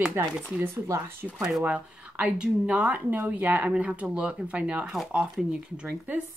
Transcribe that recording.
Big bag of tea. This would last you quite a while. I do not know yet. I'm going to have to look and find out how often you can drink this.